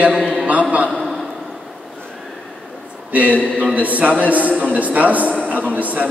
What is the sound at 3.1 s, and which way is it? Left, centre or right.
A man's voice, right.